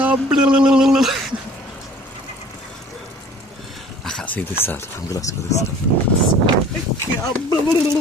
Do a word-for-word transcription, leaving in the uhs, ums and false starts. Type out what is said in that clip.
I can't see this side. I'm gonna have to go this side.